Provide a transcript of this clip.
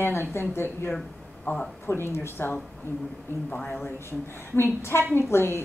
I think that you're putting yourself in violation. I mean, technically,